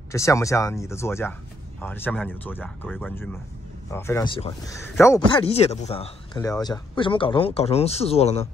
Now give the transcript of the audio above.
这像不像你的座驾啊？这像不像你的座驾？各位官军们啊，非常喜欢。然后我不太理解的部分啊，跟聊一下，为什么搞成四座了呢？